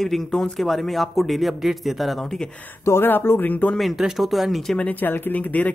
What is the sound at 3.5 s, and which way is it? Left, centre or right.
Speech, left.